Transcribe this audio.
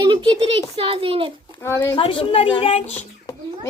Benimki direkt sağ Zeynep. Karışımlar iğrenç.